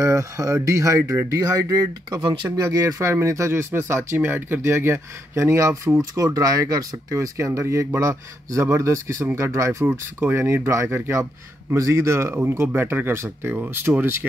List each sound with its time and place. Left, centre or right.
0.0 s speech: right
2.2 s speech: right
2.6 s speech: right